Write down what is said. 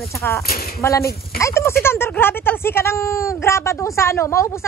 At saka malamig. Ay, ito mo si Thunder, grabe talsikan ang graba doon sa ano. Maubos.